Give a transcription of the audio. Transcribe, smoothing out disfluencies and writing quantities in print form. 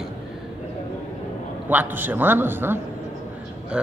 4 semanas, né?